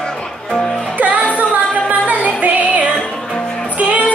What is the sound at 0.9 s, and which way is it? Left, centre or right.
Music, right.